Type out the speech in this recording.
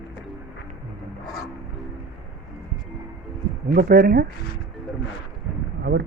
உங்கள் பேருங்க? பெருமாள். அவர்.